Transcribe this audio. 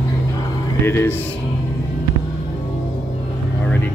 It is already.